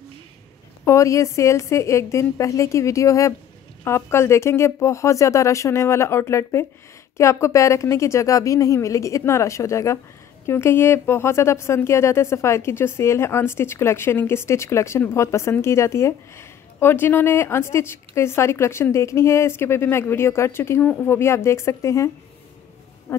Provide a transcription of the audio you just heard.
और ये सेल से एक दिन पहले की वीडियो है। आप कल देखेंगे बहुत ज़्यादा रश होने वाला आउटलेट पे कि आपको पैर रखने की जगह भी नहीं मिलेगी, इतना रश हो जाएगा, क्योंकि ये बहुत ज़्यादा पसंद किया जाता है। सफ़ायर की जो सेल है, अनस्टिच कलेक्शन, इनकी स्टिच कलेक्शन बहुत पसंद की जाती है। और जिन्होंने अनस्टिच की सारी कलेक्शन देखनी है, इसके ऊपर भी मैं एक वीडियो कर चुकी हूँ, वो भी आप देख सकते हैं।